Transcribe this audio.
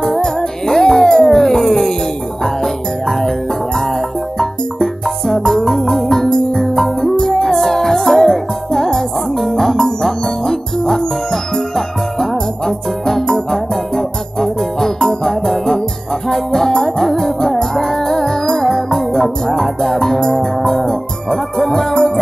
Hey, hai, hai, hai. Samia kasihku, aku cinta kepadamu, aku rindu kepadamu, hanya kepadamu. Kepadamu. Aku mau.